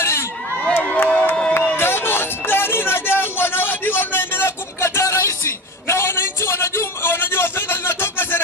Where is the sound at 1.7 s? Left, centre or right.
Left.